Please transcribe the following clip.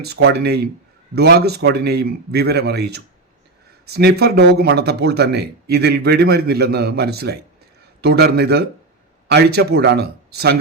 സ്ക്വാഡിനെയും ഡ്വാഗ് സ്ക്വാഡിനെയും വിവരമറിയിച്ചു. Sniffer dog മണത്തപ്പോൾ തന്നെ ഇതിൽ വെടിമരുന്നില്ലെന്ന് മനസ്സിലായി. തുടർന്നിത് അഴിച്ചപ്പോഴാണ്.